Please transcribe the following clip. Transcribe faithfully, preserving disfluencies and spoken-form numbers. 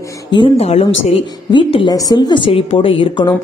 இருந்தாலும் சரி, வீட்டுல செல்வ செழிப்போட இருக்கணும்.